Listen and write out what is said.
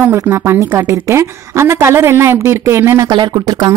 உங்களுக்கு நான் பண்ணி காட்டியிருக்கேன். அந்த கலர் எல்லாம் எப்படி இருக்கு, என்னென்ன கலர் கொடுத்துருக்காங்க.